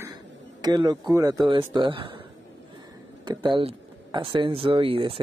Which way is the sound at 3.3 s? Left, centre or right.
Centre.